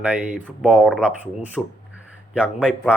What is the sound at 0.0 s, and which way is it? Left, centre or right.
Speech, centre.